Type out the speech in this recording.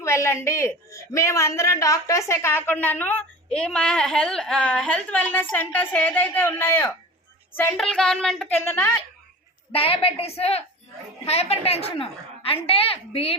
వెళ్ళండి. మేమందరం డాక్టర్సే కాకుండాను ఈ మా health wellness centres ఏదైతే ఉన్నాయో సెంట్రల్ గవర్నమెంట్ కిందన diabetes, hyper tension అంటే.